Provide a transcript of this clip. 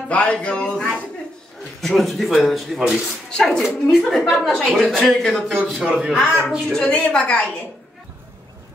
Bye, girls. Шо, че ти фали, че ти фали? Шајче, мислам да падна шајче. Чекај да те отвори. А, кучичо не е багајле.